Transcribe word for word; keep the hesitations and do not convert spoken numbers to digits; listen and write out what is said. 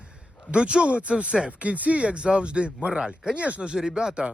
До чого це все? В кінці, як завжди, мораль. Звісно ж, ребята,